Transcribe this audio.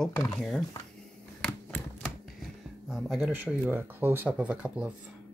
Open here. I got to show you a close-up of a couple of